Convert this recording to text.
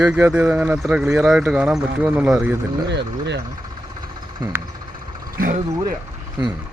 വീഡിയോക്കകത്ത് ഇതങ്ങനെ അത്ര ക്ലിയറായിട്ട് കാണാൻ പറ്റുമോ എന്നുള്ളത് അറിയത്തില്ല. ദൂരെയാണ്. അത് ദൂരെയാണ്.